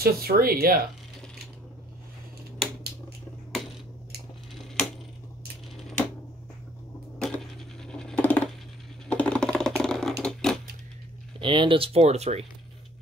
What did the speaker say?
To 3, yeah. And it's 4-3.